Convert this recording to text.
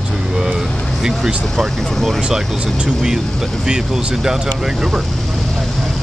To increase the parking for motorcycles and two-wheel vehicles in downtown Vancouver.